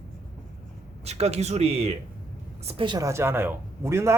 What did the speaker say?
치과 기술이 special하지 않아요. 우리나라.